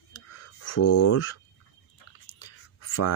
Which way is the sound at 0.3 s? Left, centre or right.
Left.